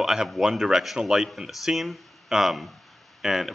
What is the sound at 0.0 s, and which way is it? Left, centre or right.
Speech, centre.